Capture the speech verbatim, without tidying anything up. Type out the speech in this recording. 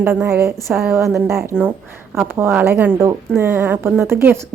Nair sir വന്നിട്ടുണ്ടായിരുന്നു. അപ്പോൾ ആളെ കണ്ടു. അപ്പോൾ ഇന്നത്തെ ഗസ്റ്റ്.